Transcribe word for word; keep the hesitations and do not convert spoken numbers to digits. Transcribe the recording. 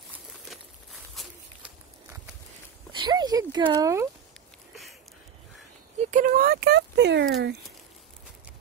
There you go. You can walk up there.